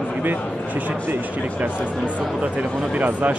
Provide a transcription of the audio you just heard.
Gibi çeşitli işçilikler söz konusu. Bu da telefonu biraz daha